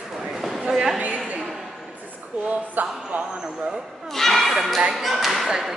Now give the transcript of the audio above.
Oh yeah? Amazing. It's this cool soft ball on a rope. You put a magnet inside.